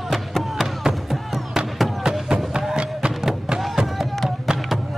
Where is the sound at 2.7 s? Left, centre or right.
Right.